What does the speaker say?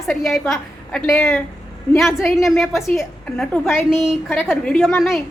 સરિયા આપ્યા. એટલે ત્યાં જઈને મેં પછી નટુભાઈની ખરેખર વિડીયોમાં નહીં.